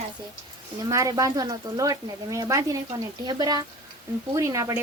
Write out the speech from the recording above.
છે અને મારે બાંધવાનો તો લોટ ને તે મેં બાંધી નાખ્યો અને ઢેબરા અને પૂરીને આપણે.